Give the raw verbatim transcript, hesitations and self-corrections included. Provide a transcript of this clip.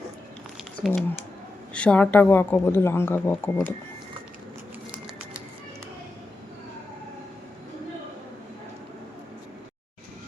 So ಶಾರ್ಟಾಗೂ ಹಾಕೋಬೋದು, ಲಾಂಗಾಗೂ ಹಾಕೋಬೋದು.